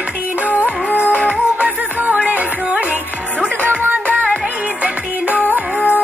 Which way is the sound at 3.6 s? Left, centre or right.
Right.